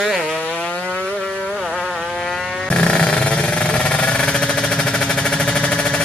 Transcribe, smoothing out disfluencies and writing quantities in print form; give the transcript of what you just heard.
(no speech)